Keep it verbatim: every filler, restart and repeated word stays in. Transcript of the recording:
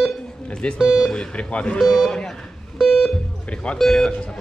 Здесь нужно будет прихват. Прихват колена сейчас.